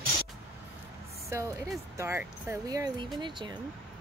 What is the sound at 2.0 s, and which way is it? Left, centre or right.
Speech, centre.